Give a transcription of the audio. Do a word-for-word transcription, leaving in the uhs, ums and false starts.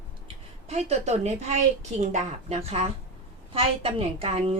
ไพ่ตัวตนในไพ่คิงดาบนะคะ ไพ่ตำแหน่งการ